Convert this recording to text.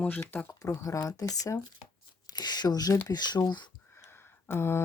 Може так програтися, що вже пішов.